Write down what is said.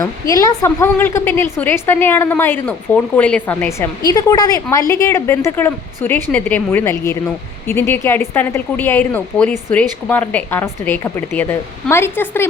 എല്ലാ സംഭവങ്ങൾക്കും പിന്നിൽ സുരേഷ് തന്നെയാണെന്നുമായിരുന്നു ഫോൺ കോളിലെ സന്ദേശം. ഇതുകൂടാതെ മല്ലികയുടെ ബന്ധുക്കളും സുരേഷിനെതിരെ മൊഴി നൽകിയിരുന്നു. ഇതിന്റെയൊക്കെ അടിസ്ഥാനത്തിൽ കൂടിയായിരുന്നു പോലീസ് സുരേഷ് കുമാറിന്റെ അറസ്റ്റ് രേഖപ്പെടുത്തിയത്. മരിച്ച സ്ത്രീ